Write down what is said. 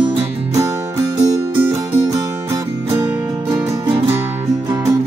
(no speech)